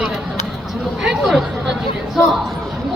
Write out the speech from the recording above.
전국 팔도를 돌아다니면서.